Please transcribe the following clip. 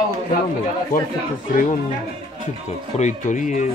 Da, mă, foarfecă, creion, ce tot, croitorie.